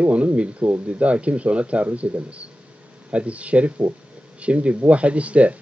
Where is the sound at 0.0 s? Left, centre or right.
Right.